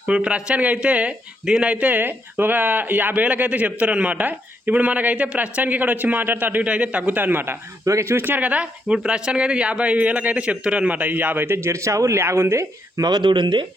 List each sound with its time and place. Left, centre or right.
0.0 s speech: centre
7.9 s speech: right
8.2 s speech: right
13.0 s speech: right